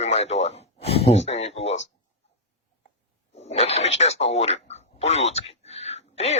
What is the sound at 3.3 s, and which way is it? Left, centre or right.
Speech, left.